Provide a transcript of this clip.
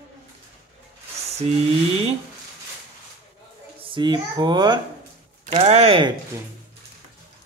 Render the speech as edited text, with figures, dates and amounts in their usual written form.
C, C for cat.